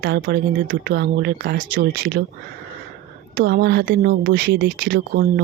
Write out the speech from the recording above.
তারপরে কিন্তু দুটো আঙুলের কাজ চলছিল। তো আমার হাতে নখ বসিয়ে দেখছিল কোন।